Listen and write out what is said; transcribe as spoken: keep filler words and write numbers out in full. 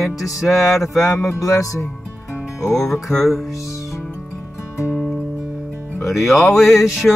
Can't decide if I'm a blessing or a curse, but he always shows.